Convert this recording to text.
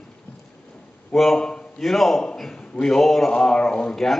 Well, you know, we all are organic.